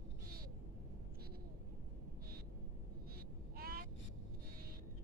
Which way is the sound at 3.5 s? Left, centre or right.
Right.